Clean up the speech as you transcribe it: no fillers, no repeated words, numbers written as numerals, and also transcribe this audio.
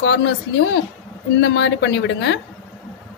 கார்னர்ஸ்லேயும் இந்த மாதிரி பண்ணி விடுங்க.